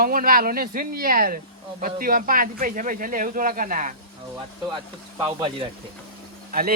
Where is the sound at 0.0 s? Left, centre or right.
Right.